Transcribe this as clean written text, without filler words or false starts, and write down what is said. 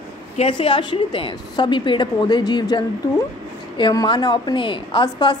कैसे आश्रित हैं? सभी पेड़ पौधे, जीव जंतु एवं मानव अपने आसपास।